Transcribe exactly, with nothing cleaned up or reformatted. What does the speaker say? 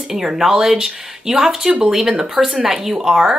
In your knowledge. You have to believe in the person that you are.